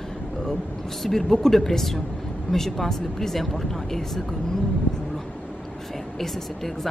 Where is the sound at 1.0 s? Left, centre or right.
Centre.